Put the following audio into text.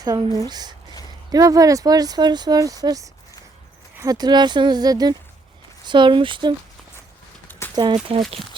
Salmıyoruz. Değil mi Paris? Paris, Paris, Paris, Paris. Hatırlarsanız da dün sormuştum. Bir tane takipçi.